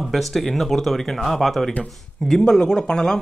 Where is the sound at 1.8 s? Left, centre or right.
Centre.